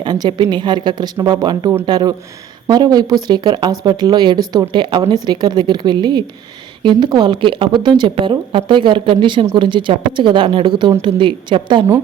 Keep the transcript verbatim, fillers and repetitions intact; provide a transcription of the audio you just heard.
అని చెప్పి నిహారిక కృష్ణబాబు అంటూ ఉంటారు. మరోవైపు శ్రీకర్ హాస్పిటల్లో ఏడుస్తూ ఉంటే అవని శ్రీకర్ దగ్గరికి వెళ్ళి, ఎందుకు వాళ్ళకి అబద్ధం చెప్పారు, అత్తయ్య గారి కండిషన్ గురించి చెప్పొచ్చు కదా అని అడుగుతూ ఉంటుంది. చెప్తాను.